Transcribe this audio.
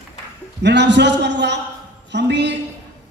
मेरा नाम सूरज कुमार हुआ। हम भी।